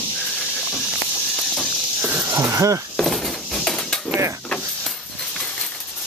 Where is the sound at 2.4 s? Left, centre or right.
Right.